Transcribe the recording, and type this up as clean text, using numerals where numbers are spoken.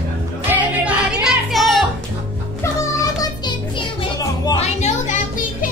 Everybody, let's go! Come on, let's get to it. I know that we can.